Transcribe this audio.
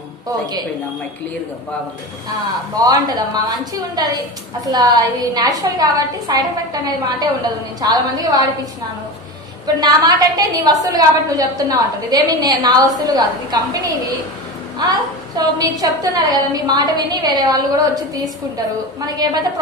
Okay. తగ్గిపోయింది అమ్మాయి, clear గా బాగుంది. బాగుంటదమ్మా, మంచిగా ఉంటది. అసలు ఇది నేచురల్ కాబట్టి సైడ్ ఎఫెక్ట్ అనేది మాటే ఉండదు. నేను చాలా మందికి వాడిపించినాను. ఇప్పుడు నా మాట అంటే నీ వస్తువులు కాబట్టి నువ్వు చెప్తున్నావు అంటది. ఇదేమి నా వస్తువులు కాదు, ఇది కంపెనీవి. సో మీరు చెప్తున్నారు కదా, మీ మాట విని వేరే వాళ్ళు కూడా వచ్చి తీసుకుంటారు. మనకి ఏమైతే.